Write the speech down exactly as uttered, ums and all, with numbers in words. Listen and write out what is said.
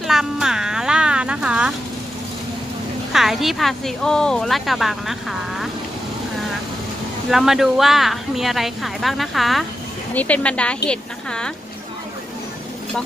ลำหมาล่านะคะ ขายที่พาซิโอลาดกระบังนะคะ เรามาดูว่ามีอะไรขายบ้างนะคะ อันนี้เป็นบรรดาเห็ดนะคะ